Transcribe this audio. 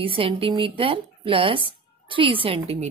Centimeter plus 3 centimeter.